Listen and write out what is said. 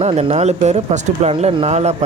அந்த 4 பேர் ஃபஸ்ட்டு பிளானில் 4ஆக.